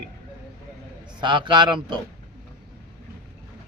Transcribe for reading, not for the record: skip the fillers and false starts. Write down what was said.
సహకారంతో.